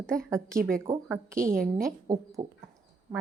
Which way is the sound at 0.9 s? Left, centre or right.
Centre.